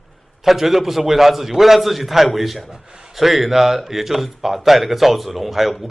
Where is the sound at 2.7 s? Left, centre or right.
Right.